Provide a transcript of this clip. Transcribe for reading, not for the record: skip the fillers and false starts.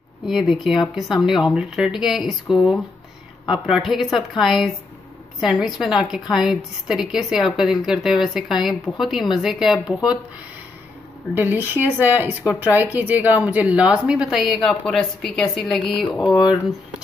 ये देखिए आपके सामने ऑमलेट रेडी है। इसको आप पराठे के साथ खाएं, सैंडविच बना के खाएं, जिस तरीके से आपका दिल करता है वैसे खाएं। बहुत ही मज़े का है, बहुत डिलीशियस है। इसको ट्राई कीजिएगा, मुझे लाजमी बताइएगा आपको रेसिपी कैसी लगी। और।